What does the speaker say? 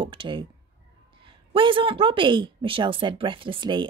To. "Where's Aunt Robbie?" Michelle said breathlessly.